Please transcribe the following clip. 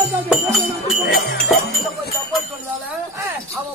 அவன்.